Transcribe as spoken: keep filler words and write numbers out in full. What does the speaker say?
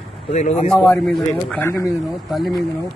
అమ్మవారి మీదనో, తండ్రి మీదనో, తల్లి మీదనో.